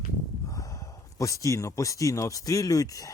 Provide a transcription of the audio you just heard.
Постійно, постійно обстрілюють.